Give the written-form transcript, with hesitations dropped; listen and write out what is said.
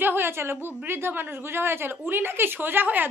হইয়া চলে, বৃদ্ধ মানুষ গুজা হয়ে চলে, উনি নাকি সোজা হইয়া।